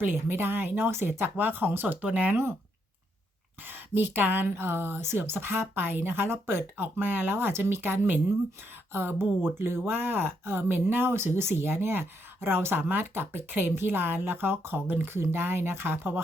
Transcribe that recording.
ปลี่ยนไม่ได้ นอกเสียจากว่าของสดตัวนั้น มีการเสื่อมสภาพไปนะคะ เราเปิดออกมาแล้วอาจจะมีการเหม็น บูดหรือว่าเหม็นเน่าหรือเสียเนี่ยเราสามารถกลับไปเคลมที่ร้านแล้วก็ขอเงินคืนได้นะคะ เพราะว่า